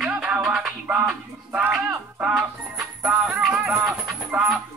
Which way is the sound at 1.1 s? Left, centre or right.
Right.